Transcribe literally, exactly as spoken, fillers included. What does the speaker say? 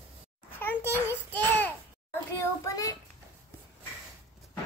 Something is there. How do you open it?